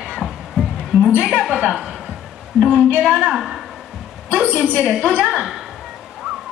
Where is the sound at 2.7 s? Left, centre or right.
Right.